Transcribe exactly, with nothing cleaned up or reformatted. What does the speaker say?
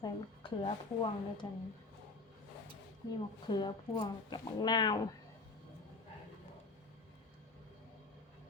ใส่มะเขือพวงด้วยจ้ะ มีมะเขือพวงกับมะนาว